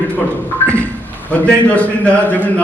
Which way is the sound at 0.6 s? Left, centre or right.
Left.